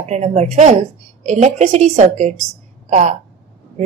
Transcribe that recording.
Chapter number 12 electricity circuits का।